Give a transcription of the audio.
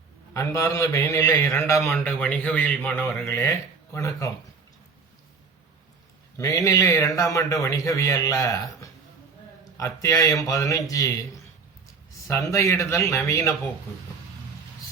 அன்பார்ந்த மேல்நிலை இரண்டாம் ஆண்டு வணிகவியல் மாணவர்களே, வணக்கம். மேல்நிலை இரண்டாம் ஆண்டு வணிகவியல்ல அத்தியாயம் 15, சந்தையிடுதல் நவீன போக்கு.